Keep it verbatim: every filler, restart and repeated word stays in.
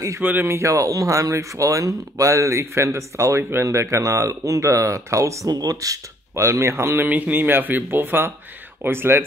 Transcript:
Ich würde mich aber unheimlich freuen, weil ich fände es traurig, wenn der Kanal unter tausend rutscht, weil wir haben nämlich nicht mehr viel Puffer. Und das letzte